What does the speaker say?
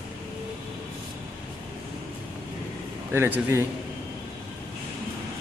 Đây là chữ gì?